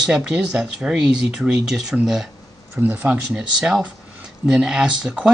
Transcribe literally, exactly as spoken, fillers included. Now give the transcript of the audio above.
Intercept is, that's very easy to read just from the from the function itself. Then ask the question.